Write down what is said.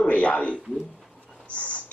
没压力。